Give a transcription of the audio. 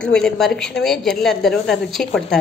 వెళ్ళిన మరుక్షణమే జనులందరూ నన్ను చీకొడతారు.